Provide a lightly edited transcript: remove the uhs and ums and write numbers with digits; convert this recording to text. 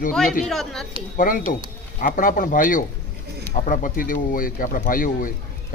નથી. કોઈ વિરોધ નથી. પરંતુ આપણા પણ ભાઈઓ, આપણા પતિદેવો હોય કે આપણા ભાઈઓ હોય.